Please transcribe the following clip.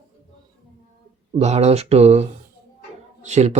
ಬಹಳಷ್ಟು ಶಿಲ್ಪ.